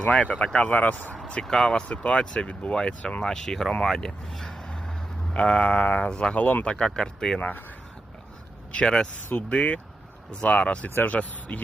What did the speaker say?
Знаєте, така зараз цікава ситуація відбувається в нашій громаді. Загалом така картина. Через суди зараз, і це вже